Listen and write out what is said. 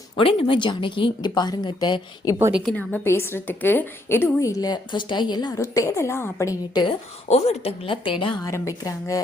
உடனே நம்ம ஜானகி, இங்கே பாருங்க அத்தை, இப்போதைக்கு நாம் பேசுகிறதுக்கு எதுவும் இல்லை, ஃபர்ஸ்ட்டாக எல்லாரும் தேடலாம் அப்படின்ட்டு ஒவ்வொருத்தங்களா தேட ஆரம்பிக்கிறாங்க.